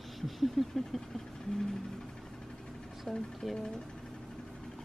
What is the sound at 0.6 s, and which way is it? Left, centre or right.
Vehicle, centre.